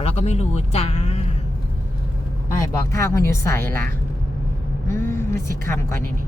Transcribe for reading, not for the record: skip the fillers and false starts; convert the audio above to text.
เราก็ไม่รู้จ้า ไปบอกทางมันอยู่ใส่ละ มันสิคำก่อนนี่